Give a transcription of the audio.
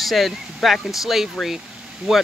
Said back in slavery, what